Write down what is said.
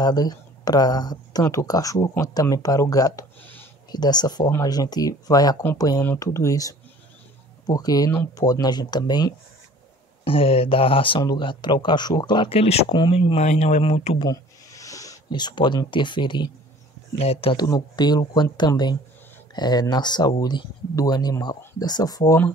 Para tanto o cachorro quanto também para o gato. E dessa forma a gente vai acompanhando tudo isso, porque não pode, né, a gente também dar a ração do gato para o cachorro. Claro que eles comem, mas não é muito bom. Isso pode interferir, né, tanto no pelo quanto também na saúde do animal. Dessa forma,